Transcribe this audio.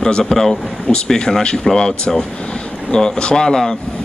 Pravzaprav uspehe naših plavalcev. Hvala.